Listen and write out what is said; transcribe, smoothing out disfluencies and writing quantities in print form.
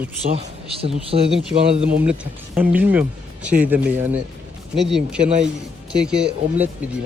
Lutza. İşte Lutza dedim ki bana dedim omlet yap. Ben bilmiyorum şey demeyi yani. Ne diyeyim, can I take a omelet mi diyeyim?